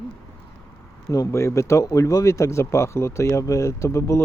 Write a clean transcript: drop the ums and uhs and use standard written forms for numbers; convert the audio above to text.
Ну, бо якби то у Львові так запахло, то би було.